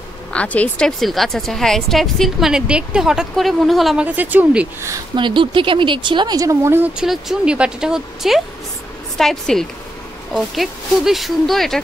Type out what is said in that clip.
আচ্ছা, স্টাইপ সিল্ক। আচ্ছা আচ্ছা, হ্যাঁ, স্টাইপ সিল্ক মানে দেখতে হঠাৎ করে মনে হলো আমার কাছে চুনরি, মানে দূর থেকে আমি দেখছিলাম এই জন্য মনে হচ্ছিল চুনরি, বাট এটা হচ্ছে স্টাইপ সিল্ক। ওকে, খুবই সুন্দর। এটা।